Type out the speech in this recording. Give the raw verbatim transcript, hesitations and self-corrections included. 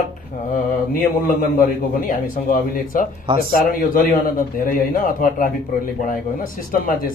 नियम उल्लङ्घन गरेको पनि हामीसँग अभिलेख छ। त्यसकारण यो जरिवाना त धेरै होइन अथवा ट्राफिक प्रहरीले बढाएको होइन, सिस्टममा जे।